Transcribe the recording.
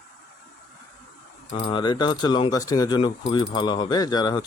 আর এটা হচ্ছে লং কাস্টিংয়ের জন্য খুবই ভালো হবে। যারা হচ্ছে।